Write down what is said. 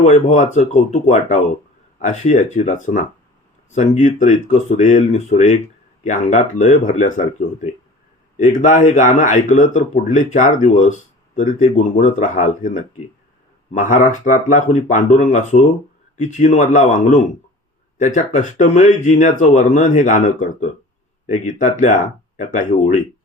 वैभवाचं कौतुक वाटावं अशी याची रचना. संगीत तर इतकं सुरेल नि सुरेख की अंगात लय भरल्यासारखे होते. एकदा हे गाणं ऐकलं तर पुढले 4 दिवस तरी ते गुणगुणत राहाल हे नक्की. महाराष्ट्रातला कोणी पांडुरंग असो की चीनमधला वांगलुंग, त्याच्या कष्टमय जिण्याचं वर्णन हे गाणं करतं. या गीतातल्या या काही ओळी.